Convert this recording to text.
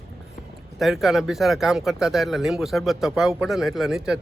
તડકાના બિચારા કામ કરતા હતા એટલે લીંબુ શરબત તો પાવું પડે ને, એટલે નીચે.